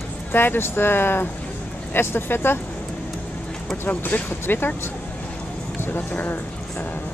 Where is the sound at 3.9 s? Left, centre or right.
Left.